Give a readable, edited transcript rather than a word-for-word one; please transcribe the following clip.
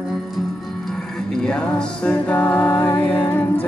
Ja se dajem.